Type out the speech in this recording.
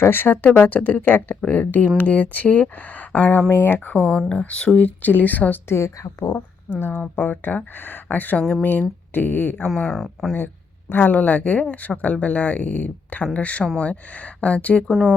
সাথে বাচ্চাদেরকে একটা করে ডিম দিয়েছি। আর আমি এখন sweet chilli sauce দিয়ে খাবো পরোটা। আর সঙ্গে মিন্ট টি আমার অনেক ভালো লাগে সকালবেলা এই ঠান্ডার সময়। যে কোনো।